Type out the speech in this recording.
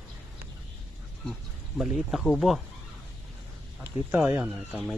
Maliit na kubo. At dito, ayan, ito may